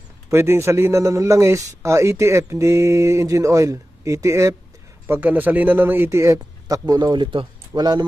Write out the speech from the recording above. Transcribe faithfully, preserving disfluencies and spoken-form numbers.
Pwedeng salinan na ng langis, uh, E T F, hindi engine oil. E T F, pagka nasalinan na ng E T F, takbo na ulit to. Wala naman.